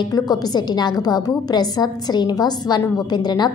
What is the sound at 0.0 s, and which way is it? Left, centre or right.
A woman's voice, centre.